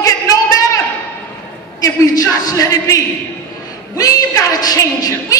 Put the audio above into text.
Get no better if we just let it be. We've got to change it.